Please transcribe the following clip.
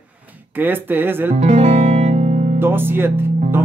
Que este es el Do 7, Do.